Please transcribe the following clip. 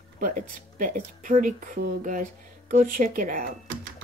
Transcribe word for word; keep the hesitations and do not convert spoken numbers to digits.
But it's it's pretty cool, guys. Go check it out.